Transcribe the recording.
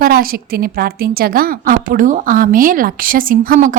పరాశక్తిని ప్రార్థించగా అప్పుడు ఆమె లక్ష సింహముఖ